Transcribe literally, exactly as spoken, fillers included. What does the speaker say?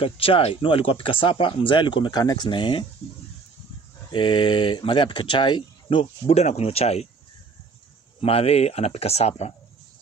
Chai, no, alikuwa apika supper, mzae alikuwa amekaa next na yeye. Eh, madhe anapika chai, no, buda anakunywa chai, madhe anapika supper.